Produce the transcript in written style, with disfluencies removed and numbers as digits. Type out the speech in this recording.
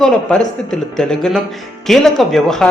పరిస్థితులు తొలగున. కీలక వ్యవహార.